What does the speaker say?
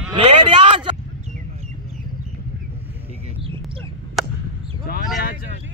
Plate यार। ठीक है। शॉट यार, शॉट।